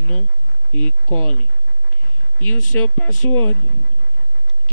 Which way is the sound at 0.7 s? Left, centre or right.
Left.